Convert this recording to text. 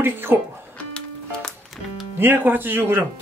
力粉 280g。